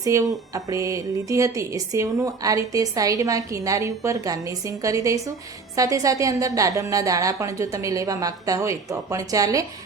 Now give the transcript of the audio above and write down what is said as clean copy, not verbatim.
સેવ આપણે લીધી હતી એ સેવનું આ રીતે સાઈડમાં કિનારી ઉપર ગાર્નિશિંગ કરી દઈશું. સાથે સાથે અંદર દાડમના દાણા પણ જો તમે લેવા માગતા હોય તો પણ ચાલે.